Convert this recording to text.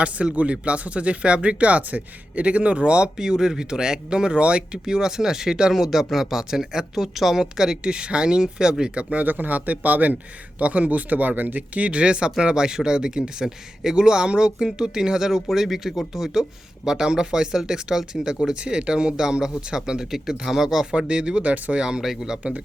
টার্সেলগুলি plus হচ্ছে যে ফ্যাব্রিকটা আছে, এটা কিন্তু র পিওরের ভিতরে, একদম র একটি পিওর আছে না, সেটার মধ্যে আপনারা পাচ্ছেন। এত চমৎকার একটি শাইনিং ফ্যাব্রিক, আপনারা যখন হাতে পাবেন তখন বুঝতে পারবেন যে কি ড্রেস আপনারা 2200 টাকা দিয়ে কিনতেছেন। এগুলো আমরাও কিন্তু 3000 উপরেই বিক্রি করতে হইতো, বাট আমরা ফয়সাল টেক্সটাইল চিন্তা করেছি এটার মধ্যে আমরা হচ্ছে আপনাদেরকে একটি ধামাকা অফার দিয়ে দিব। That's why আমরা এগুলো আপনাদের।